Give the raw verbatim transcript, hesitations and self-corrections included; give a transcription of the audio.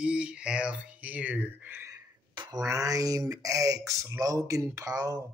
We have here Prime X, Logan Paul.